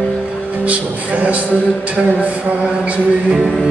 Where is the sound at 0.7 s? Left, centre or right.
Right.